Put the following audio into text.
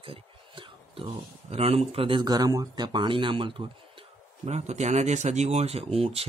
કરી. તો રણ પ્રદેશ ગરમ હોય, ત્યાં પાણી ના મળતું હોય, બરાબર? તો ત્યાંના જે સજીવો છે, ઊંટ છે.